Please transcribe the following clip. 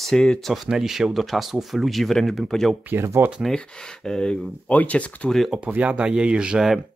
Cofnęli się do czasów ludzi wręcz bym powiedział pierwotnych. Ojciec, który opowiada jej, że